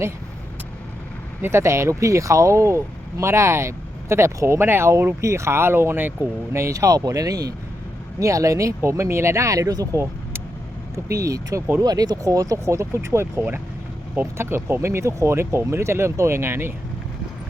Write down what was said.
นี่ตั้งแต่ลูกพี่เขา มาได้ตั้งแต่ผมไม่ได้เอาลูกพี่ขาลงในกู่ในช่อผมแล้วนี่ เงียบเลยนี่ผมไม่มีรายได้เลยด้วยทุกคน ทุกพี่ช่วยผมด้วยนี่ทุกคนทุกคนต้องช่วยผมนะ ผมถ้าเกิดผมไม่มีทุกคนนี่ผมไม่รู้จะเริ่มต้นยังไงนี่